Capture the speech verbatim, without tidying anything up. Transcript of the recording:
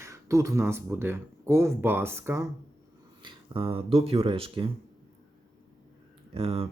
Тут в нас буде ковбаска до пюрешки.